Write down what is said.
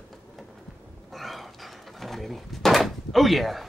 Come on, baby. Oh yeah.